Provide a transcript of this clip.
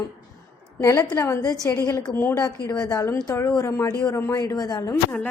நிலத்தில் வந்து செடிகளுக்கு மூடாக்கி இடுவதாலும் தொழு உரம் அடி உரமாக இடுவதாலும் நல்லா.